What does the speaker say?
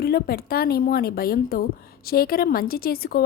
ఊరిలో పెడతానేమో అనే భయంతో శేఖరం మంచి చేసుకో.